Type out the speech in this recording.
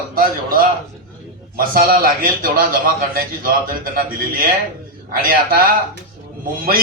जेवढा मसाला लागेल तेवढा जमा करण्याची जबाबदारी त्यांना दिलेली आहे. आणि आता मुंबई.